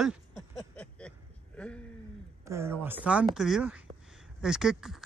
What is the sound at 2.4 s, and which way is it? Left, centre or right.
Speech, centre.